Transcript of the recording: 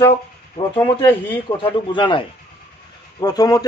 প্ৰথমতে সি কথাটো বুজা নাই। প্ৰথমতে।